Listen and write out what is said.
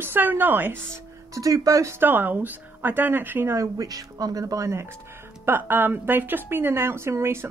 So nice to do both styles. I don't actually know which I'm going to buy next, but they've just been announcing recently.